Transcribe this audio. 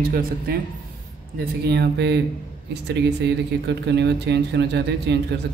कर सकते हैं। जैसे कि यहाँ पे इस तरीके से ये देखिए कट करने के बाद चेंज करना चाहते हैं, चेंज कर सकते।